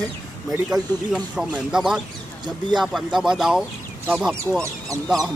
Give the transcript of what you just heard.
Medical tourism from Ahmedabad. जब भी आप अहमदाबाद आओ तब आपको।